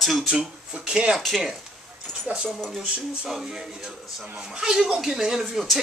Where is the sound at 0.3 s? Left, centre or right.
Centre.